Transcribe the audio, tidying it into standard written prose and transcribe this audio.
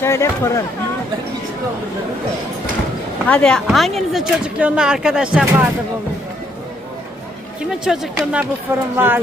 Şöyle fırın. Hadi hanginizin çocukluğunda arkadaşlar vardı bu? Kimin çocukluğunda bu fırın vardı?